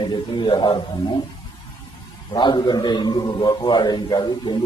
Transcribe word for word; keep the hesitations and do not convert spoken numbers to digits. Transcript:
చెప్పింది యథార్థము. రాజు కంటే ఇంద్రుడు గొప్పవాడేం కాదు. చంద్రుడు.